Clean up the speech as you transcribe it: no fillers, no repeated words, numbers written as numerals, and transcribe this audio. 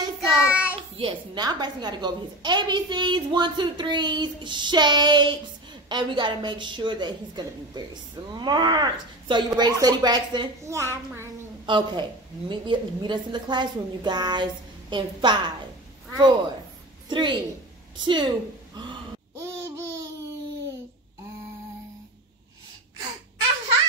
So, yes, now Braxton got to go over his ABCs, 1, 2, 3s, shapes, and we got to make sure that he's going to be very smart. So you ready to study, Braxton? Yeah, Mommy. Okay, meet us in the classroom, you guys, in 5, 4, 3, 2. It is.